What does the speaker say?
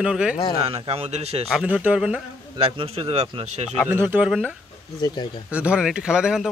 ওর গায়ে? না না, কামড় দিলে শেষ। আপনি ধরতে পারবেন না? লাইফ নষ্ট হয়ে যাবে আপনার, শেষ হয়ে যাবে। আপনি ধরতে পারবেন না? যেটা এটা। আচ্ছা ধরেন, একটু খেলা দেখান তো।